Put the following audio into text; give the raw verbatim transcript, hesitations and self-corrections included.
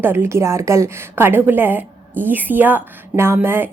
அருள்கிறார்கள். கடவுளை ஈஸியாக நாம்.